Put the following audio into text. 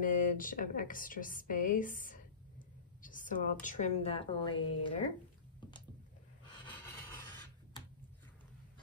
Smidge of extra space, just so I'll trim that later.